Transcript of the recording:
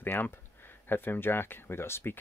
For the amp, headphone jack, we got a speaker.